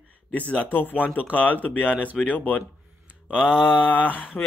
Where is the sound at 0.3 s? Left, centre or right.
Centre.